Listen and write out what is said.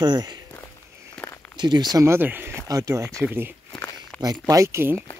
To do some other outdoor activity like biking.